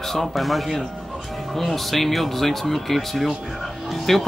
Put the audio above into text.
Pai, imagina. Uns 100 mil, 200 mil, 500 mil. Tem o